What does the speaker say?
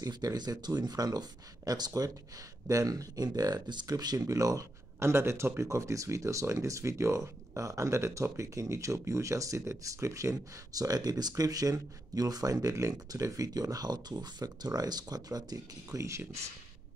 If there is a 2 in front of x squared, then in the description below, under the topic of this video, so in this video, under the topic in YouTube, you just see the description. So at the description, you'll find the link to the video on how to factorize quadratic equations.